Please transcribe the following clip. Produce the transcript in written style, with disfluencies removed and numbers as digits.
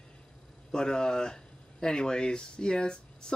But anyways, yes.